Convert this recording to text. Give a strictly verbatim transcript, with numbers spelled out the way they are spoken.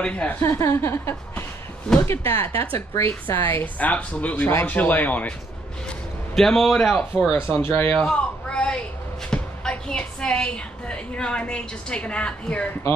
Has. Look at that. That's a great size. Absolutely. Why don't you lay on it? Demo it out for us, Andrea. All right. I can't say that, you know, I may just take a nap here.